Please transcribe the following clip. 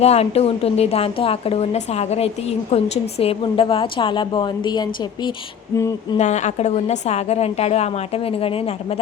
అంటూ ఉంటుంది. దాంతో అక్కడ ఉన్న సాగర్ అయితే ఇంకొంచెం సేపు ఉండవా, చాలా బాగుంది అని చెప్పి అక్కడ ఉన్న సాగర్ అంటాడు. ఆ మాట వినగానే నర్మద.